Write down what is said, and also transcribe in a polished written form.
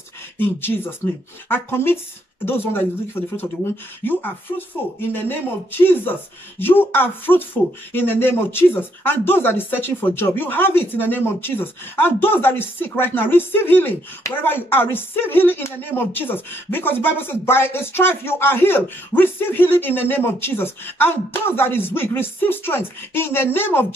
In Jesus' name. I commit those ones that is looking for the fruit of the womb. You are fruitful in the name of Jesus. You are fruitful in the name of Jesus. And those that is searching for job, you have it in the name of Jesus. And those that is sick right now, receive healing. Wherever you are, receive healing in the name of Jesus. Because the Bible says, by a stripe you are healed. Receive healing in the name of Jesus. And those that is weak, receive strength in the name of